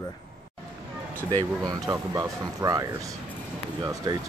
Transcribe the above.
Today we're going to talk about some fryers. Y'all stay tuned.